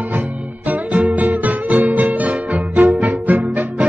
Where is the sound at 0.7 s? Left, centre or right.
Right.